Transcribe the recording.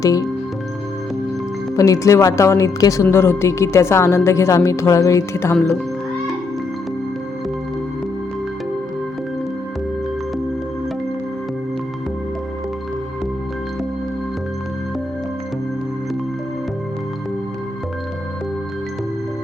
पण इथले वातावरण इतके सुंदर होते की त्याचा आनंद घेत आम्ही थोडा वेळ इथे थांबलो.